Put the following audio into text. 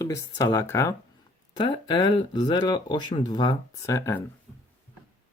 Sobie scalaka TL082CN.